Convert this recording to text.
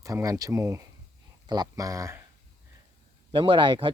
ทำงานชั่วโมง กลับมา แล้วเมื่อไหร่เขา